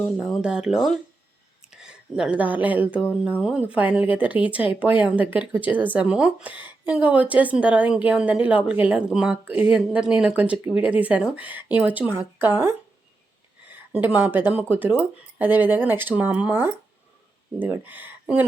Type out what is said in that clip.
ఉన్నాము దారిలో వెళ్తూ ఉన్నాము. ఫైనల్గా అయితే రీచ్ అయిపోయాము, దగ్గరికి వచ్చేసేసాము. ఇంకా వచ్చేసిన తర్వాత ఇంకేముందండి, లోపలికి వెళ్ళాము. మా అక్క ఇది అందరు నేను కొంచెం వీడియో తీశాను. ఈమె వచ్చి మా అక్క, అంటే మా పెద్దమ్మ కూతురు. అదేవిధంగా నెక్స్ట్ మా అమ్మ. ఇదిగోండి. ఇంకా.